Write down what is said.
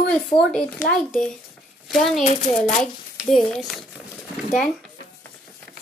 Will fold it like this, turn it like this, then.